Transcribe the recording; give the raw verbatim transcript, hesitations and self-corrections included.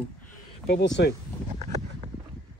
But we'll see.